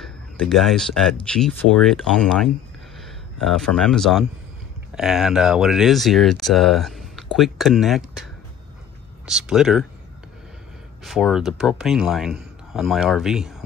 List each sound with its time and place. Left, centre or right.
0.0 s speech: centre
11.1 s speech: centre